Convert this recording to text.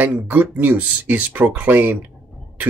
And good news is proclaimed to